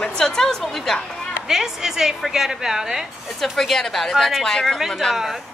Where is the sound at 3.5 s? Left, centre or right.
Centre.